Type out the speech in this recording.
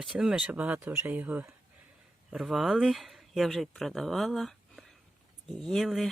Ми ще багато вже його рвали, я вже й продавала, їли.